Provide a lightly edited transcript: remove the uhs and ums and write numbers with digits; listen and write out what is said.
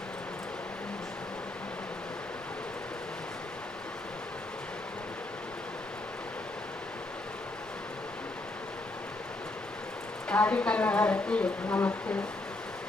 తాడికన్న గారికి నమస్తే.